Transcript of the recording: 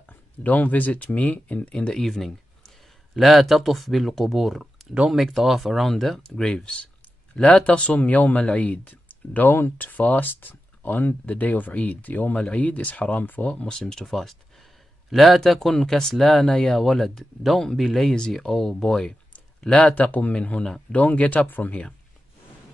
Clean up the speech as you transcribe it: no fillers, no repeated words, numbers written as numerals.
Don't visit me in the evening. لا تطف بالقبور. Don't make tawaf around the graves. لا تصم يوم العيد. Don't fast on the day of Eid. يوم العيد is haram for Muslims to fast. لا تكن كسلان يا ولد. Don't be lazy, oh boy. لا تقم من هنا. Don't get up from here.